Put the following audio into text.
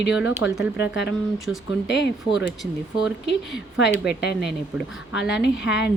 వీడియోలో కొలతల ప్రకారం చూసుకుంటే 4 వచ్చింది. 4కి 5 పెట్టాను నేను ఇప్పుడు. అలానే హ్యాండ్.